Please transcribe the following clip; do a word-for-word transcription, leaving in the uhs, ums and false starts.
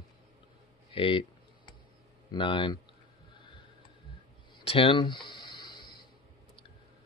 eight, nine, ten.